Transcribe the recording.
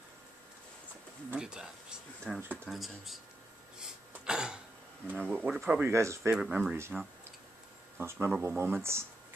Good times. Good times, good times. Good times. You know, what are probably your guys' favorite memories, you know? Most memorable moments?